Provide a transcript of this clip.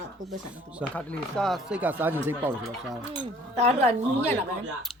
သူပဲစားတော့ ခါတလေစားစိတ်ကစားချင်စိတ်ပေါက်တယ်ဆိုတော့စား တာတော့နူးညံ့လာပဲ။